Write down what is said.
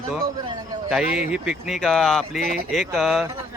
ताई, ही पिकनिक आपली एक.